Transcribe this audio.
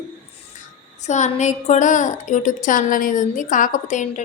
So అన్నయ్యకి కూడా YouTube channel అనేది ఉంది. కాకపోతే ఏంటంటే.